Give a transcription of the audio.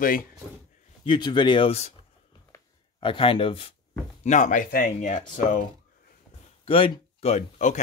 YouTube videos are kind of not my thing yet, so good, okay.